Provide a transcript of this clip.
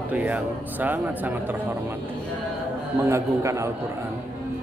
Yang sangat-sangat terhormat, mengagungkan Al-Quran.